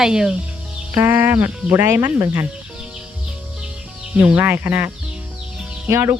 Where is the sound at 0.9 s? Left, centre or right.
Right.